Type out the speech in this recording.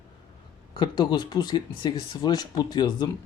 49 pus 78 03 boot yazdım.